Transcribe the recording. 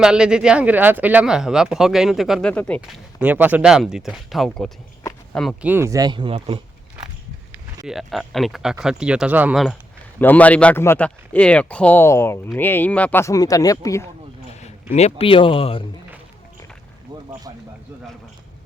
માર લીધી ત્યાં આંગરે આ ઓલામાં બાપ હગાઈનું તે કરી દેતો તે ને પાછો ડામ દીધો ઠાવકોથી. આમાં કી જાય હું આપણી અને આ ખતીયો તો જો આ માણસ ને અમારી બાગમાં તા એ ખોળ ને એમાં પાછું મીતા નેપિયર નેપિયર. ગોર બાપાની બાગ જો ઝાડવા.